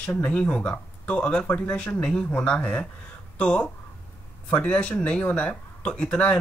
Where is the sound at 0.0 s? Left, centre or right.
Centre.